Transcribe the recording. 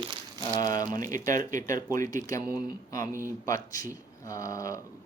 মানে এটার কোয়ালিটি কেমন আমি পাচ্ছি।